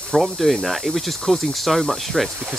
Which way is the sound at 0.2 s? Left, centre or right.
Centre.